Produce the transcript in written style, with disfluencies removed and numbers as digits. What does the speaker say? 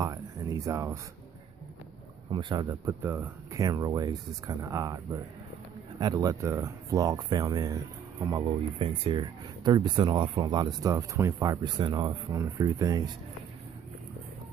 In these aisles. I'm gonna try to put the camera away 'cause it's kind of odd, but I had to let the vlog fam in on my little events here. 30% off on a lot of stuff, 25% off on a few things.